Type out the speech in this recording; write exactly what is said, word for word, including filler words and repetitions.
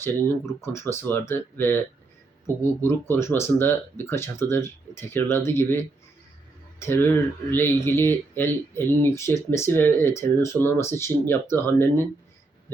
Bahçeli'nin grup konuşması vardı ve bu grup konuşmasında birkaç haftadır tekrarladığı gibi terörle ilgili el, elini yükseltmesi ve terörün sonlanması için yaptığı hamlenin.